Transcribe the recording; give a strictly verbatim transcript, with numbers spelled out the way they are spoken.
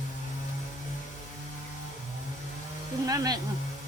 กินแม่แม่.